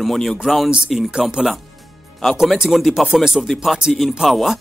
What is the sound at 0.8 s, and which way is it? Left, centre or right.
Speech, centre.